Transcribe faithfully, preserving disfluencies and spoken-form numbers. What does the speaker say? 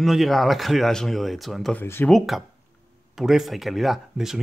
No llega a la calidad de sonido de esto. Entonces, si buscas pureza y calidad de sonido,